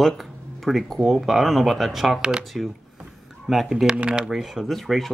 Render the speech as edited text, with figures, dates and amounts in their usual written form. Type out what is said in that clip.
Look pretty cool, but I don't know about that chocolate to macadamia nut ratio. This ratio